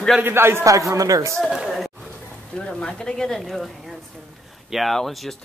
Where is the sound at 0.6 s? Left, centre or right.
Right.